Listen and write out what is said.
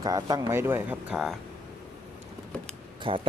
ขาตั้งไว้ด้วยครับขา